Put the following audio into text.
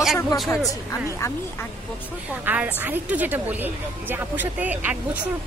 এক বছর খাচ্ছি। আমি এক বছর পর। আর আরেকটু যেটা বলি যে আপুর সাথে এক বছর।